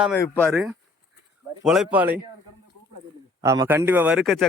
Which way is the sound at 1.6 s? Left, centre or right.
Centre.